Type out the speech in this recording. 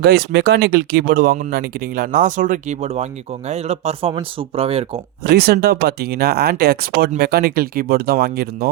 Guys, mechanical keyboard வாங்கணும்னு நினைக்கிறீங்களா? நான் சொல்கிற கீபோர்டு வாங்கிக்கோங்க. இதோட பர்ஃபார்மன்ஸ் சூப்பராகவே இருக்கும். ரீசெண்டாக பார்த்தீங்கன்னா and expert mechanical keyboard தான் வாங்கியிருந்தோம்.